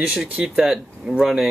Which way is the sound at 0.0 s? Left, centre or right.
Centre.